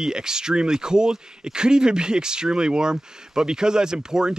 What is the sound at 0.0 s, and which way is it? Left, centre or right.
Speech, right.